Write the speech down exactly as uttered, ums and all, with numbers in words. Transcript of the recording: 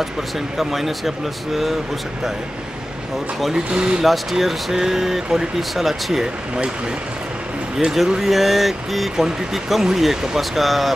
पाँच परसेंट का माइनस या प्लस हो सकता है। और quality last year से क्वालिटी इस साल अच्छी है माइक में। ये ज़रूरी है कि क्वांटिटी कम हुई है कपास का।